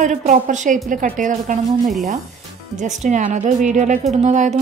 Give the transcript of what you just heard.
ഒരു പ്രോപ്പർ ഷേപ്പിൽ cut ചെയ്തെടുക്കണമെന്നൊന്നുമില്ല, just ഞാനത് വീഡിയോയിലേക്ക് ഇടുന്നതായത്.